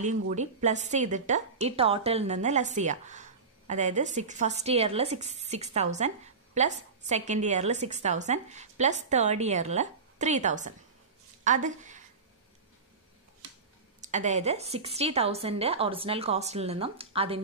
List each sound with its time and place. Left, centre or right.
0.3 s a woman's voice: centre
14.0 s a woman's voice: centre